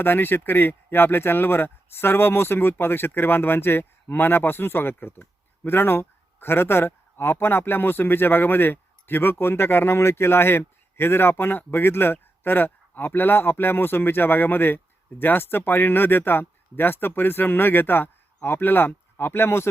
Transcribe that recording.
दानी शेतकरी या आपल्या चॅनलवर सर्व मोसंबी उत्पादक शेतकरी बांधवांचे मनापासून स्वागत करतो. मित्रांनो, खरं तर आपण आपल्या मोसंबीच्या बागेमध्ये ठिबक कोणत्या कारणामुळे केलं आहे हे जर आपण बघितलं तर आपल्याला आपल्या मोसंबीच्या बागेमध्ये जास्त पाणी न देता, जास्त परिश्रम न घेता आपल्याला आपल्या मोसंबी.